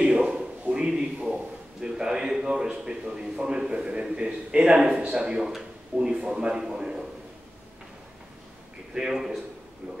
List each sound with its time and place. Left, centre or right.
0.0 s a sound: centre
0.8 s a man's voice: centre
8.9 s a man's voice: centre